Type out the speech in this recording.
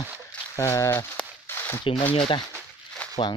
Và chừng bao nhiêu ta? Khoảng.